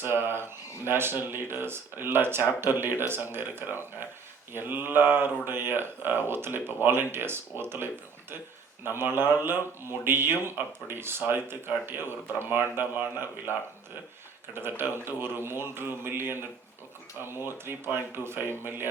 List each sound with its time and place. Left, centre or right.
0.0 s speech: right
14.5 s speech: right